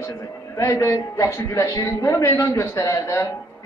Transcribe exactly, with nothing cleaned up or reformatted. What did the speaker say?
Bəy də yaxşı güləşir. İndi onu meydan göstərər də.